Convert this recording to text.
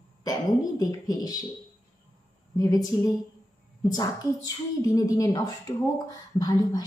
তেমনই দেখবে এসে। ভেবেছিলে যা কিছুই দিনে দিনে নষ্ট হোক, ভালোবাসা।